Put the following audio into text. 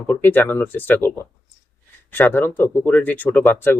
সম্পর্কে জানানোর চেষ্টা করব। সাধারণত কুকুরের যে ছোট বাচ্চা।